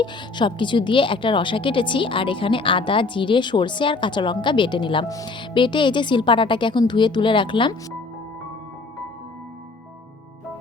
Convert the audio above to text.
সব কিছু দিয়ে একটা রসা কেটেছি। আর এখানে আদা, জিরে, সর্ষে আর কাঁচা লঙ্কা বেটে নিলাম। বেটে এই যে শিলপাটাটাকে এখন ধুয়ে তুলে রাখলাম।